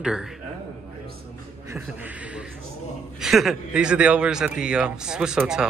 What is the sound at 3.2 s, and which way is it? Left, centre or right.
Speech, centre.